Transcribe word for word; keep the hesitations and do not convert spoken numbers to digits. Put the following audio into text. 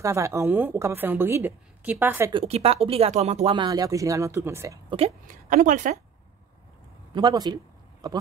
Travay an won, ou kapab fè yon brid ki pa fè ke, ki pa obligatwaman twa may anlè ke jeneralman tout moun fè. Ok? Sa nou pral fè? Nou pral pran fil.